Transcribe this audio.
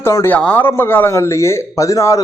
தன்னுடைய ஆரம்ப காலங்களிலேயே 16